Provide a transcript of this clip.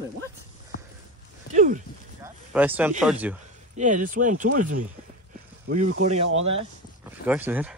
What? Dude. But I swam towards you. Yeah, it just swam towards me. Were you recording all that? Of course, man.